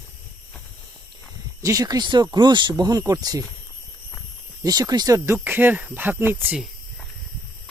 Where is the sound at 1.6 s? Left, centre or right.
Right.